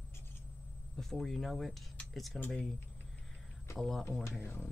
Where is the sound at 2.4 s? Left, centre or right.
Left.